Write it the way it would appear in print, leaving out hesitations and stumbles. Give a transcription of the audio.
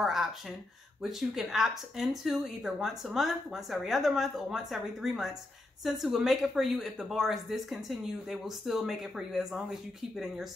Option, which you can opt into either once a month, once every other month, or once every 3 months. Sensoo will make it for you. If the bar is discontinued, they will still make it for you as long as you keep it in your